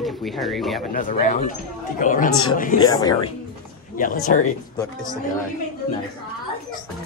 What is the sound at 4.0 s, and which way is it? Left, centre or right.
Speech, left.